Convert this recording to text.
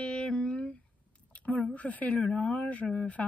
Voilà, je fais le linge, enfin.